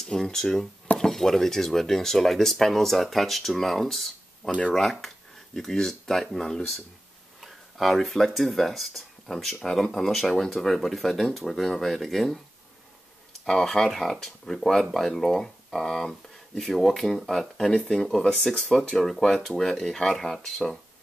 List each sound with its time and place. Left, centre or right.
0.0 s speech: centre
4.4 s speech: centre
7.3 s speech: centre
13.5 s speech: centre